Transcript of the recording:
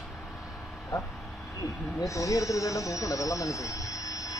നീ തുണി എടുത്തിട്ട് ഇതെല്ലാം തൂക്കണ്ടേ, വെള്ളം നനച്ച്.